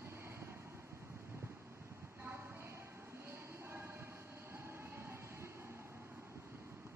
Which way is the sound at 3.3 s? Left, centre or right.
Right.